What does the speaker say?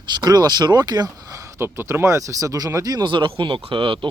Крила широкі, тобто тримається все дуже надійно за рахунок того,